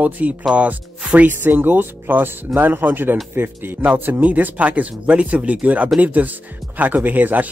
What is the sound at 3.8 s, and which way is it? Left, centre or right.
Speech, right.